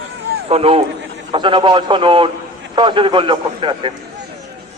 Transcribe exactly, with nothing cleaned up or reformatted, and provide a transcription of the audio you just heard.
সনুর বাসানো বল, সনুর সরাসরি গোলরক্ষকের কাছে।